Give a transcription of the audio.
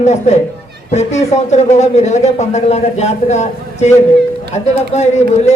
వస్తాయి. ప్రతి సంవత్సరం కూడా మీరు ఇలాగే పండగలాగా జాగ్రత్తగా చేయండి. అంతే తప్ప ఇది వదిలే.